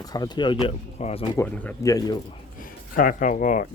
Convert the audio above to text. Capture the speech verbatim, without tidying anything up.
เขาเที่ยวเยอะพอสมควรนะครับ เยอะอยู่ ค่าเข้าก็